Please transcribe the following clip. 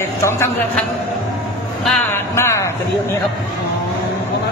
2-3 เดือนครั้ง น่าจะดีกว่านี้ครับ